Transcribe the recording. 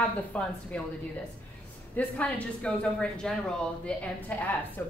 The funds to be able to do this. This kind of just goes over it in general, the M to S. So.